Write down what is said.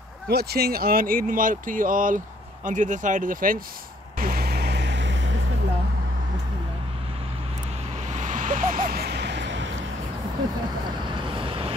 Watching, and Eid Mubarak to you all on the other side of the fence. Bismillah. Bismillah.